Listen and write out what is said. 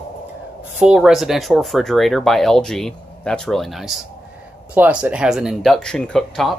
Full residential refrigerator by LG. That's really nice. Plus, it has an induction cooktop.